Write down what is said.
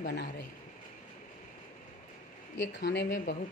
बना रही हूँ। ये खाने में बहुत।